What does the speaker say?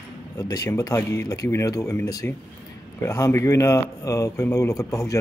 ꯗꯤꯁꯦꯝꯕꯔ ꯊꯥꯒꯤ ꯂꯛꯀꯤ ꯋꯤꯅꯔꯗꯨ ꯑꯣꯏꯃꯤꯟꯅꯁꯤ꯫ ꯑꯩꯈꯣꯏ ꯑꯍꯥꯟꯕꯒꯤ ꯑꯣꯏꯅ ꯑꯩꯈꯣꯏ ꯃꯔꯨ ꯂꯧꯈꯠꯄ ꯍꯧꯖꯔꯒꯦ꯫